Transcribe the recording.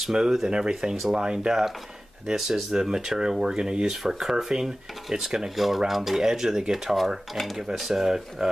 Smooth and everything's lined up. This is the material we're going to use for kerfing. It's going to go around the edge of the guitar and give us a